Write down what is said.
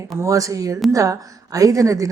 ಅಮಾವಾಸ್ಯೆಯಿಂದ 5ನೇ ದಿನ.